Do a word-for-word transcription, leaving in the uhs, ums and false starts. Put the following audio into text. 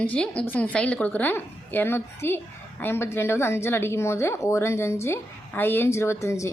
அஞ்சு. இப்போ சைடில் கொடுக்குறேன். இரநூத்தி ஐம்பத்தி ரெண்டு வந்து அஞ்சில் அடிக்கும் போது ஒரு அஞ்சு அஞ்சு, ஐயஞ்சு இருபத்தஞ்சி.